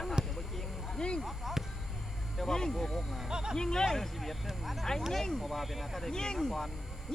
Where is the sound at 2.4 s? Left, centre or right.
Centre.